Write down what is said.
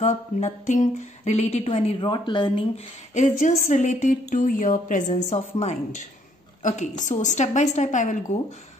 Up, nothing related to any rote learning. It is just related to your presence of mind. Okay, so step by step I will go.